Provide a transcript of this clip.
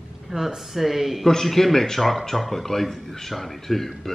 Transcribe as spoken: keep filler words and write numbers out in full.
Let's see. Of course, you can make cho- chocolate glaze shiny too, but.